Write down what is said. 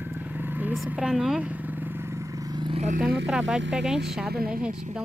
Isso pra não... Tô tendo o trabalho de pegar enxada, né, gente? Que dá